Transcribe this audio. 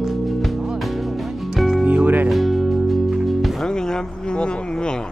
Miurere.